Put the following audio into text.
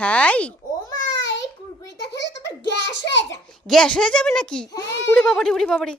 খাই। ও মা, এই কুরকুরিটা খেলে তোমার গ্যাস হয়ে যাবে। গ্যাস হয়ে যাবে নাকি? ওরে বাবারে, ওরে বাবারে।